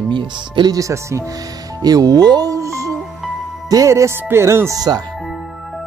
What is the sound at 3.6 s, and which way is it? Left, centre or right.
Speech, right.